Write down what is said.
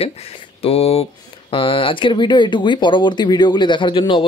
তো আজকের ভিডিও এটুকুই। পরবর্তী ভিডিওগুলি দেখার জন্য।